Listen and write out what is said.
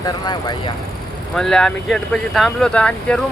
खतरनाक भैया. म्हणले आम्ही गेट पाशी थांबलो होतो आणि ते रूम.